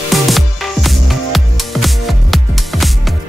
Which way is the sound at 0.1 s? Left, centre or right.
Centre.